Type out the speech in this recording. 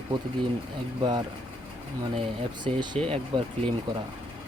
প্রতিদিন একবার মানে অ্যাপসে এসে একবার ক্লেম করা।